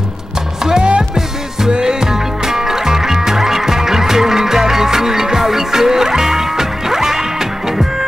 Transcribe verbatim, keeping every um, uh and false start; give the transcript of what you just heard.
Sway, baby, sway. And so got to swing, I would say.